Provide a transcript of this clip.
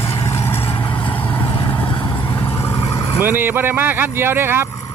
มือนี้บ่ได้มาคันเดียวเด้อครับ